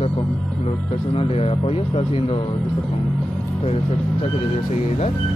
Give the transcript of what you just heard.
Con los personal de apoyo está haciendo esto con traje de bioseguridad.